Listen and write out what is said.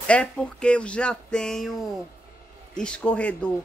É porque eu já tenho escorredor.